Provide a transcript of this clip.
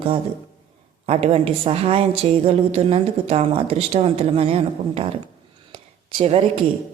కాదు. అటువంటి సహాయం చేయగలుగుతున్నందుకు తాము అదృష్టవంతులమని అనుకుంటారు. చివరికి.